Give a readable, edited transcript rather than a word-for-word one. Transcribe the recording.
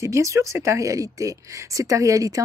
Bien sûr, c'est ta réalité. C'est ta réalité.